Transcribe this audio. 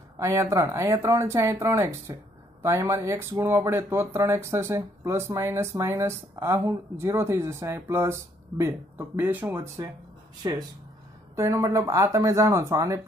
અહીંયા ત્રણ, અહીંયા ત્રણ છે, અહીંયા ત્રણ એક્સ છે, તો અહીંયા મારે એક્સ ગુણવા પડે તો જ ત્રણ એક્સ થશે. Plus minus minus, આ હું ઝીરો થઈ જશે. અહીં પ્લસ બે, તો બે શું વધશે? શેષ. તો એનો મતલબ આ તમે જાણો છો આને.